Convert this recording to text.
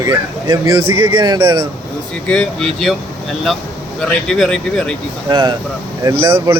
Okay, music ഒക്കെ എങ്ങനെയുണ്ടായിരുന്നു? Music, BGM എല്ലാം variety variety variety. എല്ലാം പൊളി.